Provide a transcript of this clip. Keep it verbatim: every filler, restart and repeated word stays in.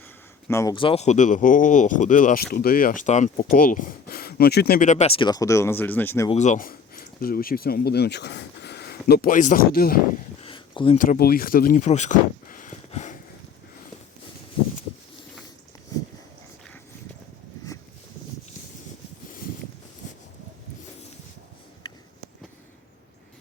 На вокзал ходили, го, ходили аж туди, аж там по колу. Ну, чуть не біля Бескіда ходили на залізничний вокзал, живучи в цьому будиночку. До поїзда ходили, коли їм треба було їхати до Дніпровського.